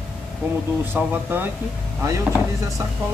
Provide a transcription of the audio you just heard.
Como do salva-tanque. Aí eu utilizo essa cola.